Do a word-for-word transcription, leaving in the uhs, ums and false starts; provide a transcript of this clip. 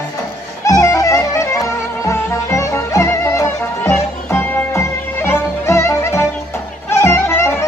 (no speech)